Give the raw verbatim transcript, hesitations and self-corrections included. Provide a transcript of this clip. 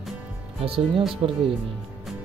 Hasilnya seperti ini.